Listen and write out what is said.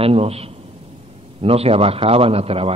No se abajaban a trabajar.